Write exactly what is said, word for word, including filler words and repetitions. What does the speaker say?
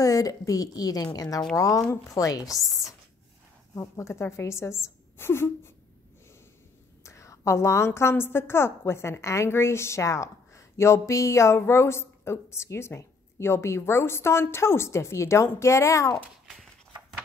Could be eating in the wrong place. Oh, look at their faces. Along comes the cook with an angry shout. You'll be a roast, oh, excuse me. You'll be roast on toast if you don't get out.